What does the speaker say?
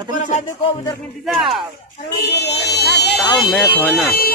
তাও ম্যাচ হয় না।